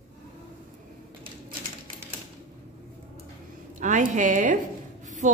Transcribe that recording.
I have